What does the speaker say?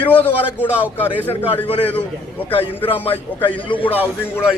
ఈ రోజు వరకు కూడా ఒక రేషన్ కార్డు ఇవ్వలేదు, ఒక ఇందిరమ్మ ఒక ఇండ్లు కూడా హౌసింగ్ కూడా.